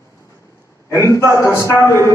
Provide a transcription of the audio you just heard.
ఎంత కష్టాలు.